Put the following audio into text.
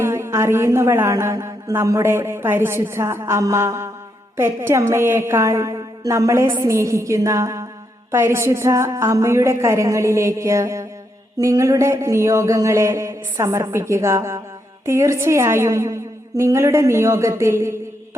അറിയുന്നവളാണ് നമ്മുടെ പരിശുദ്ധ അമ്മ. പെറ്റമ്മയേക്കാൾ നമ്മളെ സ്നേഹിക്കുന്ന പരിശുദ്ധ അമ്മയുടെ കരങ്ങളിലേക്ക് നിങ്ങളുടെ നിയോഗങ്ങളെ സമർപ്പിക്കുക. തീർച്ചയായും നിങ്ങളുടെ നിയോഗത്തിൽ.